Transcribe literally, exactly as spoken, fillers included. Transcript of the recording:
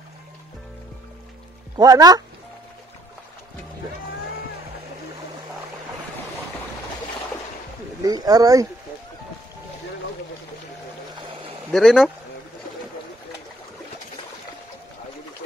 Kuha na? Li aray. Dire no?